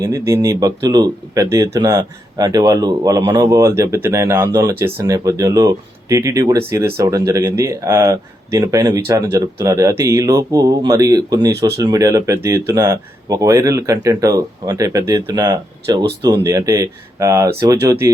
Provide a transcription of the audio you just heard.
దీన్ని భక్తులు పెద్ద ఎత్తున అంటే వాళ్ళు వాళ్ళ మనోభావాలు దెబ్బతిన్నాయని ఆందోళన చేసిన నేపథ్యంలో టీటీడీ కూడా సీరియస్ అవ్వడం జరిగింది. దీనిపైన విచారణ జరుపుతున్నారు. అయితే ఈలోపు మరి కొన్ని సోషల్ మీడియాలో పెద్ద ఎత్తున ఒక వైరల్ కంటెంట్ అంటే పెద్ద ఎత్తున వస్తూ ఉంది. అంటే శివజ్యోతి.